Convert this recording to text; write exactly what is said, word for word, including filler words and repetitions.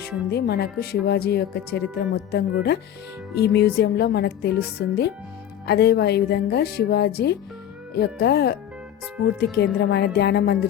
ఉంది. మనకు శివాజీ యొక్క చరిత్ర మొత్తం కూడా ఈ మ్యూజియంలో మనకు తెలుస్తుంది. అదే విధంగా శివాజీ యొక్క స్ఫూర్తి కేంద్రమైన ధ్యాన మందిరం.